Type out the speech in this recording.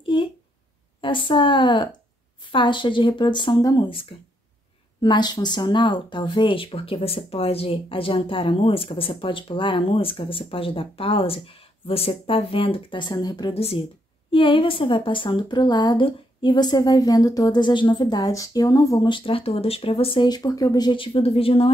E essa faixa de reprodução da música. Mais funcional, talvez, porque você pode adiantar a música, você pode pular a música, você pode dar pause, você tá vendo que está sendo reproduzido. E aí você vai passando para o lado e você vai vendo todas as novidades. Eu não vou mostrar todas para vocês, porque o objetivo do vídeo não